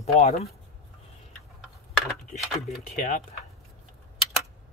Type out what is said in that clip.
Bottom of the distributor cap.